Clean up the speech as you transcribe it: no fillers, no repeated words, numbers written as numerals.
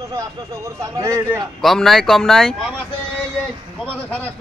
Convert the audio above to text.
কম নাই, কম নাই।